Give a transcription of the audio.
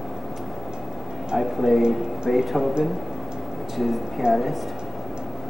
I played Beethoven, which is the pianist.